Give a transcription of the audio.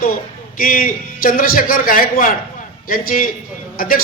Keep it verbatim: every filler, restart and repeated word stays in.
की चंद्रशेखर गायकवाड यांची अध्यक्ष.